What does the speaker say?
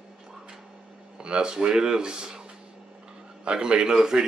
And that's the way it is. I can make another video.